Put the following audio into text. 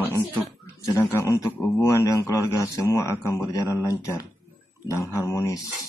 Sedangkan untuk hubungan dengan keluarga semua akan berjalan lancar dan harmonis.